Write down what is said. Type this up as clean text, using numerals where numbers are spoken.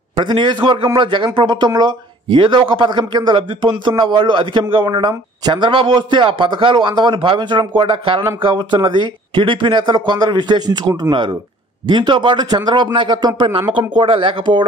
ప్రతి నియోజకవర్గంలో జగన్ ప్రభుత్వంలో ఏదో ఒక పథకం కింద లబ్ధి పొందుతున్న వాళ్లు అధికంగా ఉండడం, చంద్రబాబు వస్తే ఆ పథకాలు అందవని భావించడం కూడా కారణం కావచ్చన్నది టీడీపీ నేతలు కొందరు విశ్లేషించుకుంటున్నారు. దీంతో పాటు చంద్రబాబు నాయకత్వంపై నమ్మకం కూడా లేకపోవడం.